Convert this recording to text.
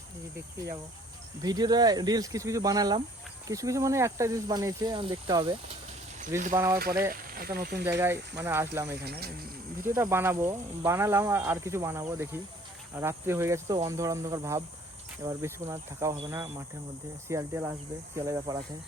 এই যে দেখতে যাবো। ভিডিওটা রিলস কিছু কিছু বানালাম, কিছু কিছু মানে একটা রিলস বানিয়েছে, এখন দেখতে হবে। রিলস বানাবার পরে একটা নতুন জায়গায় মানে আসলাম, এখানে ভিডিওটা বানাবো, বানালাম, আর কিছু বানাবো দেখি। আর রাত্রি হয়ে গেছে তো, অন্ধকার অন্ধকার ভাব, এবার বেশিক্ষণ আর থাকাও হবে না মাঠের মধ্যে, শিয়াল টিয়াল আসবে, শিয়ালের ব্যাপার আছে।